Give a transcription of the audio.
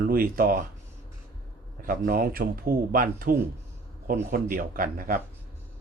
ลุยต่อ นะครับน้องชมพู่บ้านทุ่ง คนคนเดียวกันนะครับ